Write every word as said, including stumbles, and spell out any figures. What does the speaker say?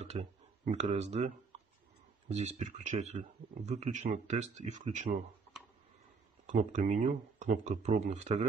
MicroSD. Здесь переключатель выключено, тест и включено. Кнопка меню, кнопка пробной фотографии.